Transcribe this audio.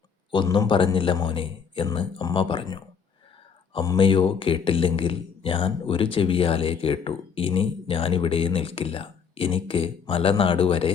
ഒന്നും പറഞ്ഞില്ല മോനെ എന്ന് അമ്മ പറഞ്ഞു. അമ്മയോ കേട്ടില്ലെങ്കിൽ ഞാൻ ഒരു ചെവിയാലേ കേട്ടു. ഇനി ഞാനിവിടെ നിൽക്കില്ല. എനിക്ക് മലനാട് വരെ.